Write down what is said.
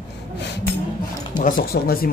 Makasuksok na si.